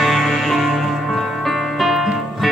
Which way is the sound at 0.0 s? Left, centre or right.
Centre.